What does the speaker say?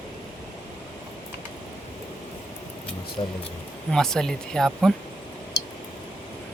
मसाले. मसाले ते आपण.